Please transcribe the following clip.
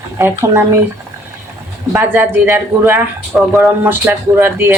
এখন আমি ভাজা জিরার গুঁড়া ও গরম মশলার গুঁড়া দিয়ে।